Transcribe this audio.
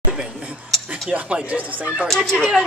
Y'all like just the same person.